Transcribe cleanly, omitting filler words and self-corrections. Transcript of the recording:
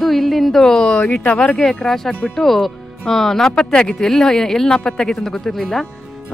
ಇಲ್ಲಿಂದ ಈ ಟವರ್ಗೆ ಕ್ರಾಶ್ ಆಗಿಬಿಟ್ಟು ನಾಪತ್ತೆ ಆಗಿತ್ತು. ಎಲ್ಲಿ ನಾಪತ್ತೆ ಆಗಿತ್ತು ಅಂತ ಗೊತ್ತಿರಲಿಲ್ಲ.